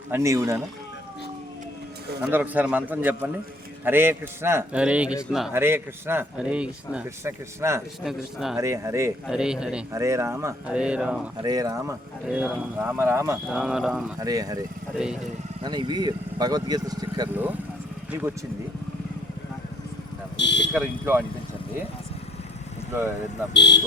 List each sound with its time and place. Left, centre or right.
0.1 s a man's voice: centre
2.2 s a man's voice: centre
8.5 s a man's voice: centre
14.2 s a man's voice: centre
14.9 s a man's voice: centre
15.6 s a man's voice: centre
20.3 s a sound: left
21.0 s a man's voice: centre
23.6 s speech: left